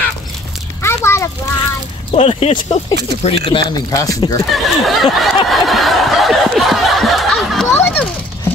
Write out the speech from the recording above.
I want to fly. What are you doing? He's a pretty demanding passenger.